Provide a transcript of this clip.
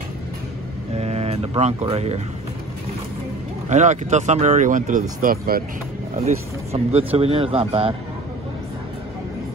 And the Bronco right here. I know I could tell somebody already went through the stuff, but at least some good souvenirs, not bad.